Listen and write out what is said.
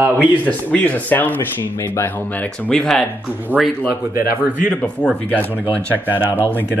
We use a sound machine made by Homedics, and we've had great luck with it. I've reviewed it before if you guys want to go and check that out. I'll link it